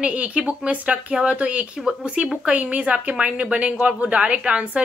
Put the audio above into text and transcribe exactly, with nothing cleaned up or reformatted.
एक ही बुक में स्टक किया हुआ है तो एक ही उसी बुक का इमेज आपके माइंड में बनेगा और वो डायरेक्ट आंसर।